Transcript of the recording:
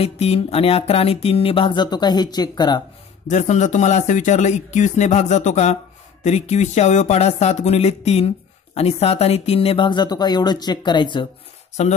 3 आणि 11 आणि 3ने भाग जातो का हे चेक करा. जर समजा तुम्हाला असं विचारलं 21ने भाग जातो का, तर 21चे अवयव पाडा 7 गुणिले 3 आणि 7 आणि 3ने भाग जातो का एवढं चेक करायचं. समजा.